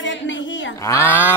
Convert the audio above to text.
Mejía. Ah.